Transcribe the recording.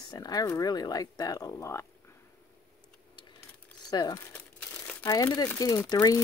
And I really like that a lot. So I ended up getting three.